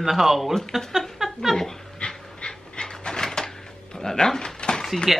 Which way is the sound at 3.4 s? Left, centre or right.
Left.